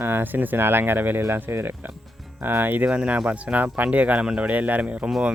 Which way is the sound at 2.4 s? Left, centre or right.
Right.